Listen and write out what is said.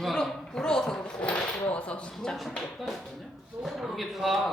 부러워서 그렇습니다. 부러워서 진짜. 부러우실 게 없다니까요. 이게 다.